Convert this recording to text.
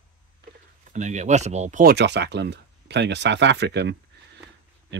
And then you get, worst of all, poor Joss Ackland playing a South African in